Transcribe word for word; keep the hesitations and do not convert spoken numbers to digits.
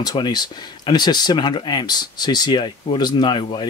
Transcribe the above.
twenties, and it says seven hundred amps C C A. Well, there's no way.